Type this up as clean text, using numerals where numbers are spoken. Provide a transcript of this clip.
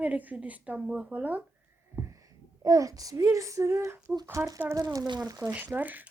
Gerekiyordu İstanbul'a falan. Evet, bir sürü bu kartlardan aldım arkadaşlar.